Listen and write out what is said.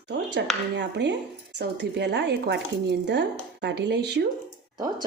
તો ચટણીને આપણે સૌથી પહેલાં એક વાટકીની અંદર કાઢી લઈશું. તો.